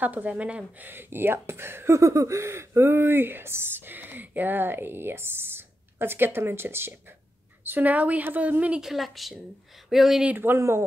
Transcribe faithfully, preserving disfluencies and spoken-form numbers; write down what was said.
Cup of M and M. Yep. Oh, yes. Yeah, yes. Let's get them into the ship. So now we have a mini collection. We only need one more.